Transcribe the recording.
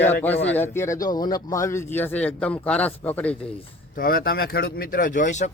પછી અત્યારે જો વનપમાં આવી ગયા છે, એકદમ કારાસ પકડી જઈશ. તો હવે તમે ખેડૂત મિત્રો જોઈ શકો.